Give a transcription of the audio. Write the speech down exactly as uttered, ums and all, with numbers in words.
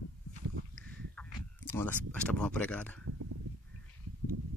Uma das as tábuas pregadas.